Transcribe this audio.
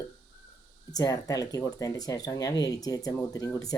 ചേർത്ത് ഇളക്കി കൊടുത്തതിന് ശേഷം ഞാൻ വേവിച്ച് വെച്ച മുതിരയും കൂടി.